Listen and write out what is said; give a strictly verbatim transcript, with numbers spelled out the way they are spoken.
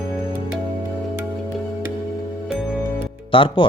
তারপর।